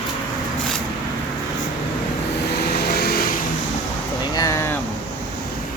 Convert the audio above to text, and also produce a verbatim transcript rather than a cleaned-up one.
สวยงาม